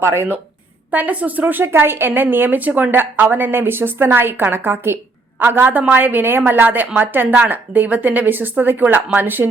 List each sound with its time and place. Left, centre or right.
0.0 s speech: right
0.9 s a woman's voice: right